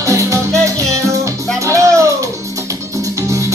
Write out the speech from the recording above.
Es lo que quiero. Dámelo.